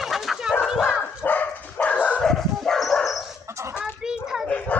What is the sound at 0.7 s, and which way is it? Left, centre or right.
Bow-wow, centre.